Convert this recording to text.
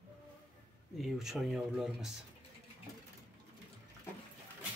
İyi uçan yavrularımız.